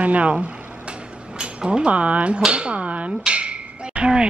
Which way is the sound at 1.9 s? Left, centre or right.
Right.